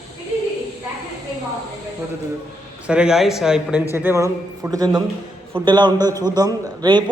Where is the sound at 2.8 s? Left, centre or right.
Centre.